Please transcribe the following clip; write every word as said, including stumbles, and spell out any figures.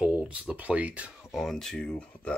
Holds the plate onto that.